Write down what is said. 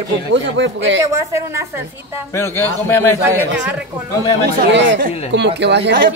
Pupusa, pues, porque Es que voy a hacer una salsita. Pero qué, ¿cómo se llama Para que me agarre color. ¿Cómo se llama ese chile? Como que va a ser.